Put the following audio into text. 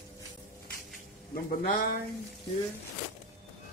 Number 9 here.